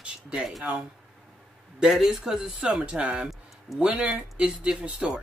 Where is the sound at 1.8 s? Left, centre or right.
Centre.